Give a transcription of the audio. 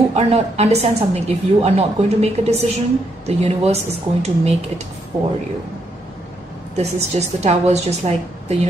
Are not, understand something, if you are not going to make a decision, the universe is going to make it for you. This is just the Tower is just like the